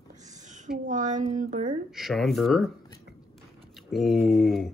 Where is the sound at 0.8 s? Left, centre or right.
Right.